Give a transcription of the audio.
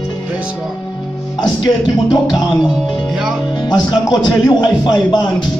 Praise Lord. Asiketi kutoganga. Asikaqotheli iWi-Fi bantu.